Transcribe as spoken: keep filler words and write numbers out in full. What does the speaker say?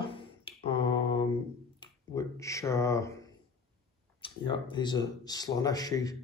Um, which, uh, yeah, these are Slaaneshi.